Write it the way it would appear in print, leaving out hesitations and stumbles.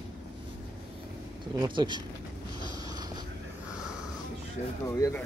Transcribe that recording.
صورتكش. الشرفة وهي.